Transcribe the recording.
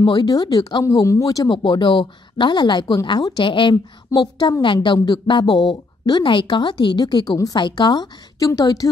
Mỗi đứa được ông Hùng mua cho một bộ đồ, đó là loại quần áo trẻ em, 100.000 đồng được 3 bộ, đứa này có thì đứa kia cũng phải có. Chúng tôi thương.